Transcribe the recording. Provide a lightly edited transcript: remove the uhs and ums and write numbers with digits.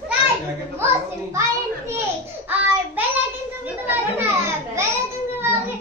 Most important thing, और bell icon को भी दबा देना। Bell icon दबाओगे।